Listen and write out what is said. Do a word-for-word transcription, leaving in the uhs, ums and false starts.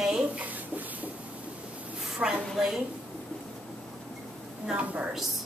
Make friendly numbers.